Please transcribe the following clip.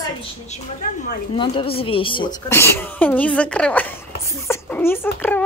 Чемодан маленький. Надо взвесить. Вот, не закрывается. Не закрывается.